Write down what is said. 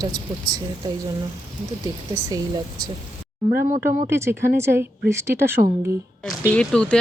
Touch পড়ছে তাই জন্য, কিন্তু দেখতে সেই লাগছে। আমরা মোটামুটি যেখানে যাই বৃষ্টিটা সঙ্গী। ডে 2-তে।